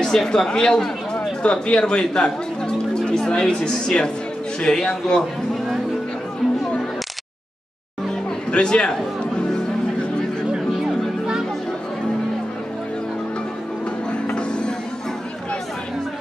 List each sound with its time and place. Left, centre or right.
0.0 s speech: centre
8.5 s speech: left
10.4 s a sound: centre
14.1 s music: left